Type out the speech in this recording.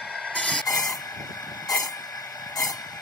(no speech)